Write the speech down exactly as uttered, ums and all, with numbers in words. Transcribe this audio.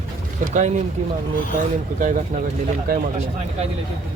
तर काय नेमकी मागणी, काय नेमकं काय घटना घडलेली आणि काय मागणी आहे?